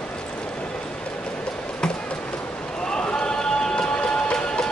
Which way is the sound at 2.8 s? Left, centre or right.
Centre.